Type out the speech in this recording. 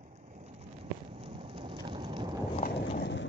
(no speech)